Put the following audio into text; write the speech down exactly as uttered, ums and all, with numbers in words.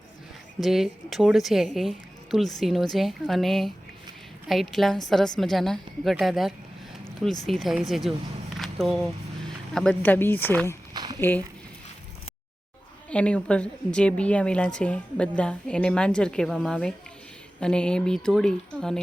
જે છોડ છે એ તુલસીનો છે અને આ એટલા સરસ મજાના ઘટાદાર તુલસી થાય છે. જો, તો આ બધા બી છે એ એની ઉપર જે બી આવેલા છે બધા, એને માંજર કહેવામાં આવે અને એ બી તોડી અને.